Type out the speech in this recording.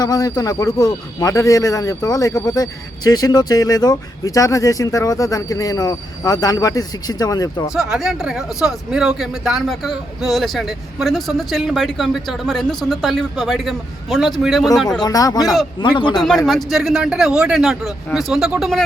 సమాధానం చెప్తావు? నా కొడుకు మర్డర్ చేయలేదని చెప్తావా, లేకపోతే చేసిండో చేయలేదో విచారణ చేసిన తర్వాత దానికి నేను దాన్ని బట్టి శిక్షించమని చెప్తావా? సో అదే అంటారు కదా. సో మీరు ఓకే, మీరు దాని యొక్క మీరు వదిలేసండి. మరి ఎందుకు సొంత చెల్లిని బయటికి పంపించాడు? మరి ఎందుకు సొంత తల్లి బయటికి మొన్న వచ్చి మీడియా ముందు అంటాడు, మీరు మీ కుటుంబానికి మంచి జరిగిందంటేనే ఓటండి అంటాడు. మీ సొంత కుటుంబాన్ని.